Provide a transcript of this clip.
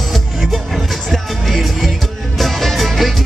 We won't stop the illegal. No. We